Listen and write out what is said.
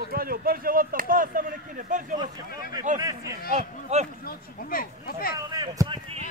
Brže lopta, pas samo nek ide, brže lopta. Opet, opet.